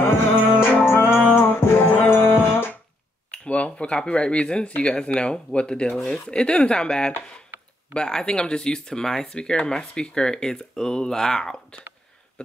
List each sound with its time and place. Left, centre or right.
0.4 s music: centre
0.8 s music: left
3.3 s speech: left